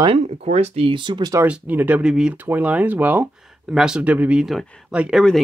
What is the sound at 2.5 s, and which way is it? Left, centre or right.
Speech, right.